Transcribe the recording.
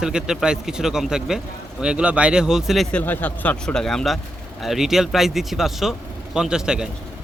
ক্ষেত্রে প্রাইস কিছুটা কম থাকবে এবং এগুলো বাইরে হোলসেলে সেল হয় 700-800 টাকায়, আমরা রিটেল প্রাইস দিচ্ছি 550 টাকায়।